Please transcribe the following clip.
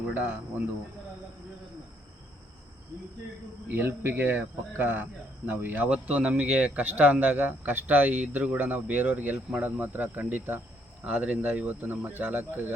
ಕೂಡ ಒಂದು ಎಲ್ಪಿಗೆ ಪಕ್ಕ. ನಾವು ಯಾವತ್ತೂ ನಮಗೆ ಕಷ್ಟ ಅಂದಾಗ, ಕಷ್ಟ ಇದ್ದರೂ ಕೂಡ ನಾವು ಬೇರೆಯವ್ರಿಗೆ ಎಲ್ಪ್ ಮಾಡೋದು ಮಾತ್ರ ಖಂಡಿತ. ಆದ್ದರಿಂದ ಇವತ್ತು ನಮ್ಮ ಚಾಲಕ.